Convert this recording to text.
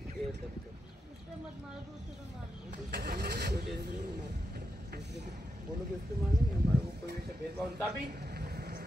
ये सब तो। इससे मत मारो, दूसरे को मारो। कोई टेंशन नहीं हमारा, दूसरे को बोलो कि उससे मारेंगे, हमारे को कोई ऐसा भेदभाव नहीं।